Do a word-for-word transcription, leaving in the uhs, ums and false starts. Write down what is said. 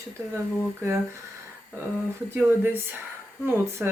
Чотири роки. Е, Хотіли десь, ну, це.